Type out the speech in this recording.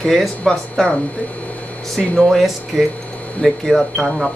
Que es bastante, si no es que le queda tan